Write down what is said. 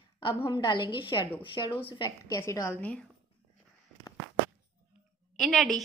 अब हम डालेंगे shadow. Shadows effect कैसे डालने हैं? In addition.